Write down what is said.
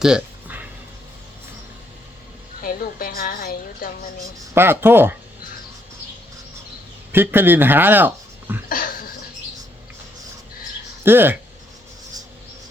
เจ๊ ให้ลูกไปหาให้อยู่จ้ะมื้อนี้ ป้าโทษ พลิกแผ่นดินหาแล้ว เจ๊